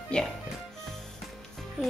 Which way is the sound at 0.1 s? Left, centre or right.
Centre.